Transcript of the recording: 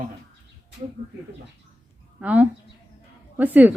เอา บ่ซื้อ